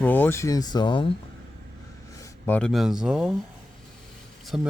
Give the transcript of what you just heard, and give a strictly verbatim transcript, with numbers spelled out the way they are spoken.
시인성 마르면서 선명.